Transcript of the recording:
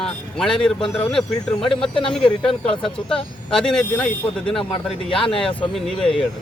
ಮಳೆ ನೀರು ಬಂದ್ರೆ ಅವನ್ನೇ ಫಿಲ್ಟರ್ ಮಾಡಿ ಮತ್ತೆ ನಮಗೆ ರಿಟರ್ನ್ ಕಳ್ಸೋಕೆ ಸುತ್ತ 15 ದಿನ 20 ದಿನ ಮಾಡ್ತಾರೆ. ಇದು ಯಾವ ನ್ಯಾಯ ಸ್ವಾಮಿ, ನೀವೇ ಹೇಳ್ರಿ.